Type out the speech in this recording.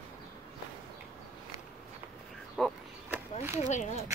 Oh. Why aren't you lighting up?